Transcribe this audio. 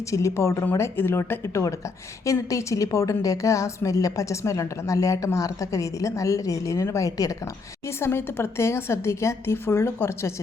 Chilli പൗഡറും കൂടെ ഇതിലോട്ട് ഇട്ട് കൊടുക്കുക. എന്നിട്ട് ഈ ചില്ലി പൗഡറിന്റെയൊക്കെ ആ സ്മെല്ല്, പച്ച സ്മെല്ലുണ്ടല്ലോ, നല്ലതായിട്ട് മാറത്തക്ക രീതിയിൽ നല്ല രീതിയിൽ ഇതിനെ വഴറ്റിയെടുക്കണം. ഈ സമയത്ത് പ്രത്യേകം ശ്രദ്ധിക്കുക, തീ ഫുള്ള് കുറച്ച്.